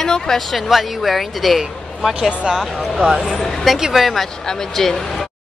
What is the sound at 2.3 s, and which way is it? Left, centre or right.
Speech, right.